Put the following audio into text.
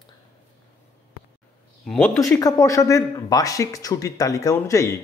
মধ্যশিক্ষা পর্ষদের বার্ষিক ছুটির তালিকা অনুযায়ী।